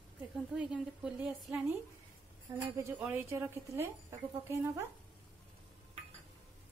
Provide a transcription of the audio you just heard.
ଦେଖନ୍ତୁ, ଏ କେମିତି ଫୁଲି ଆସିଲାଣି। ଆମେ ଏବେ ଯେଉଁ ଅଳେଇଚ ରଖିଥିଲେ ତାକୁ ପକେଇ ନେବା।